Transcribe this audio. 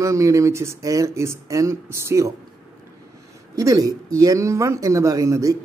Medium, which is air, is N0. ഇതിൽ N1 എന്ന് പറയുന്നത്.